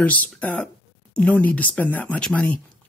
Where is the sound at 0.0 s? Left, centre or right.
Centre.